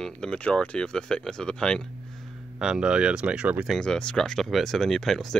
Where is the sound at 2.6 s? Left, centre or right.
Centre.